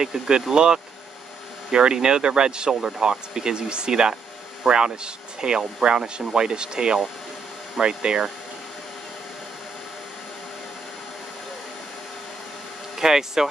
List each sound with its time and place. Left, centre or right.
0.0 s speech: centre
12.9 s speech: centre